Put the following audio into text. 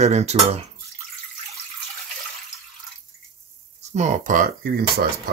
That into a small pot, medium-sized pot.